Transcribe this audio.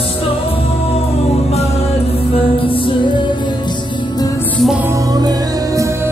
Stole my defenses this morning.